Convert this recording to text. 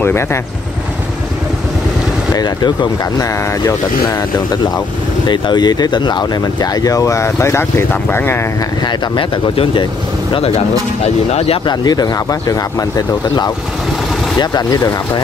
10 m ha. Đây là trước khung cảnh vô đường tỉnh lộ. Thì từ vị trí tỉnh lộ này mình chạy vô tới đất thì tầm khoảng 200 m rồi cô chú anh chị, rất là gần luôn. Tại vì nó giáp ranh với trường học á, trường học mình thì thuộc tỉnh lộ, giáp ranh với trường học thôi.